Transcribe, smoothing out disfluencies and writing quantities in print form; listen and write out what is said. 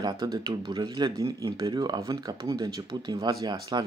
De tulburările din Imperiu, având ca punct de început invazia slavilor.